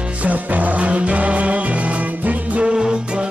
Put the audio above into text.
Sa paanan ng bundok.